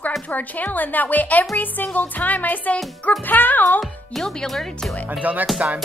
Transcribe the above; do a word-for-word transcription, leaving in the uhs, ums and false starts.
Subscribe to our channel, and that way every single time I say Gropow, you'll be alerted to it. Until next time.